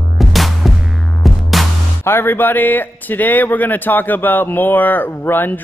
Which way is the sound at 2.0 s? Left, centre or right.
Left.